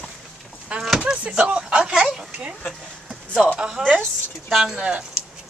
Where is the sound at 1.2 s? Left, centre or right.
Right.